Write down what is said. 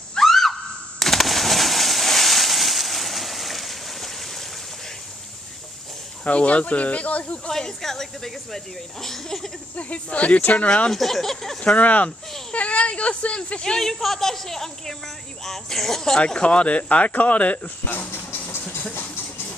How was it? Big old hoops. Oh, I just got like the biggest wedgie right now. Could you turn around? Turn around. Turn around and go swim fishing. You know you caught that shit on camera, you asshole. I caught it. I caught it.